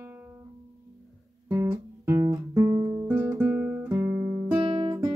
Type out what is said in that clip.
(no speech)